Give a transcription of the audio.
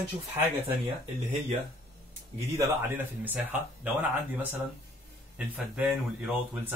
نشوف حاجة تانية اللي هي جديدة بقى علينا في المساحة. لو أنا عندي مثلا الفدان والقيراط.